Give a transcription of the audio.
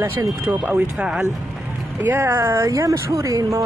علشان يكتب أو يتفاعل. يا مشهورين.